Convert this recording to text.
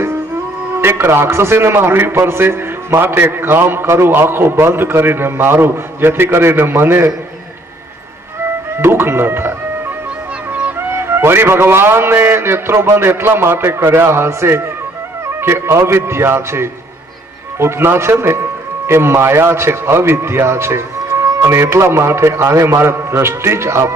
એક રાક્ષસીને મારવી પડશે. માટે કામ કરું, આંખો બંધ કરીને મારું, જેથી કરીને મને દુઃખ ન થાય. વળી ભગવાનને નેત્રો બંધ એટલા માટે કર્યા હશે કે અવિદ્યા છે, પૂતના છે ને એ માયા છે, અવિદ્યા છે, અને એટલા માટે આને મારે દ્રષ્ટિ જ આપ.